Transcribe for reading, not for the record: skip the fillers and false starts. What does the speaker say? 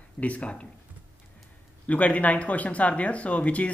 discarded. Look at the ninth questions are there. So which is